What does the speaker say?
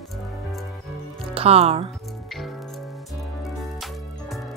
Car.